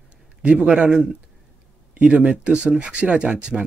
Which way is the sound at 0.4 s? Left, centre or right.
Right.